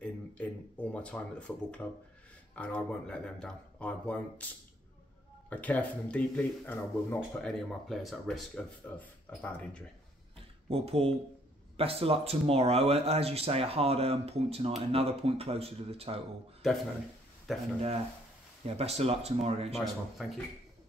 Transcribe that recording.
In all my time at the football club, and I won't let them down. I won't. I care for them deeply, and I will not put any of my players at risk of a bad injury. Well, Paul, best of luck tomorrow. As you say, a hard-earned point tonight, another point closer to the total. Definitely, definitely. And yeah, best of luck tomorrow against Nice one, thank you.